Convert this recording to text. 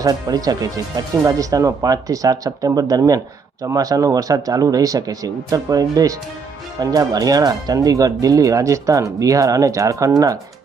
વરસાદ પડી શકે છે. પશ્ચિમ રાજસ્થાનમાં 5થી 7 સપ્ટેમ્બર દરમિયાન ચોમાસાનો વરસાદ ચાલુ રહી શકે છે. ઉત્તર પ્રદેશ, પંજાબ, હરિયાણા, ચંદીગઢ, દિલ્હી, રાજસ્થાન, બિહાર અને ઝારખંડના